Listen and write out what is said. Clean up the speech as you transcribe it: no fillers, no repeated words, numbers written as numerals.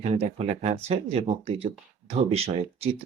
এখানে দেখো লেখা আছে যে মুক্তিযুদ্ধ বিষয়ক চিত্র।